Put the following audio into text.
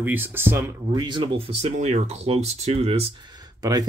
Be some reasonable facsimile or close to this, but I